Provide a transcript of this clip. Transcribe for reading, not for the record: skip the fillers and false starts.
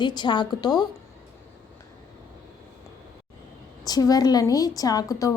చాకుతో చివర్లని చాకుతో.